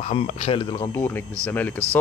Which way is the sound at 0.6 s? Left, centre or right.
Centre.